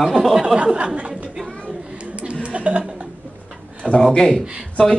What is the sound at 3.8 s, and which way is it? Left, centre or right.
Speech, left.